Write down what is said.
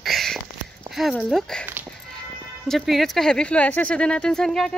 Have a look. जब periods का heavy flow ऐसे ऐसे दिन आए तो इंसान क्या करे?